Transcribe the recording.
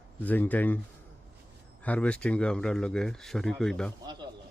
যেইন তাইন হারভেস্টিং আমরার লগে শরিক অইবা।